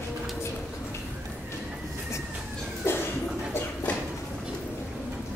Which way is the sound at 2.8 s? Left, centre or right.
Left.